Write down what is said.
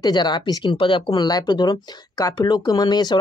जा रहा है। आप स्क्रीन पर आपको मैं लाइव पर काफ़ी लोग के मन में ये सवाल।